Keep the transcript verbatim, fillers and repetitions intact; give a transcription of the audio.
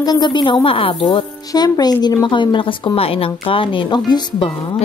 Hanggang gabi na umaabot. Siyempre, hindi naman kami malakas kumain ng kanin. Obvious ba?